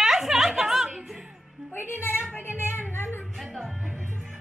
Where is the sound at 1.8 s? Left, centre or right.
Left.